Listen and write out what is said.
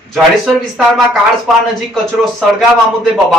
ઝાડેશ્વર વિસ્તારમાં car spa નજીક કચરો સળગાવવા મુદ્દે બબાલ.